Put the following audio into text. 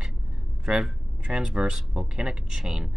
Transverse volcanic chain.